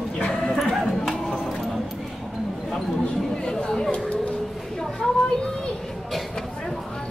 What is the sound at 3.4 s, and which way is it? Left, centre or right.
Chatter, centre.